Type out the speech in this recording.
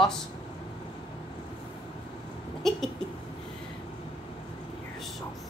Boss. You're so